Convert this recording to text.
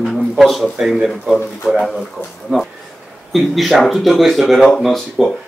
Non posso appendere un corno di corallo al collo, no? Quindi diciamo tutto questo però non si può.